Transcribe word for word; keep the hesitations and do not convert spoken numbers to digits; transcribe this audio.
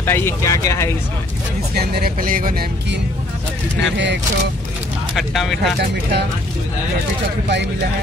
बताइए क्या क्या है इसमें? इसके अंदर है पहले एगो नमकीन, फिर है एक तो खट्टा मीठा, खट्टा मीठा, रोटी चौकी पाई मिला है।